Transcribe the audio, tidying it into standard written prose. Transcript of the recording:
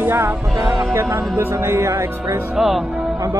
Yeah, pagka-akyat namin doon sa NAIA Express. Oo. Ang